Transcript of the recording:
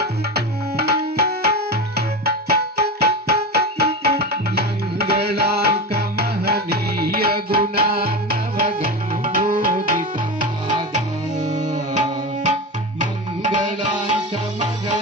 మంగళాంక మహనీయ గుణార్ణవ గంగోదిత పాద. మంగళాంక.